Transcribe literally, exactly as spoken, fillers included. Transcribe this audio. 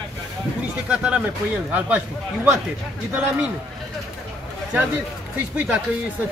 Cu niște catarame pe ele, albaștri. E water, e de la mine. Și am zis să-i spui dacă e să.